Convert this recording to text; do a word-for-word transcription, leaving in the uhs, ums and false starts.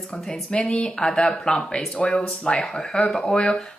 Contains many other plant-based oils like jojoba oil,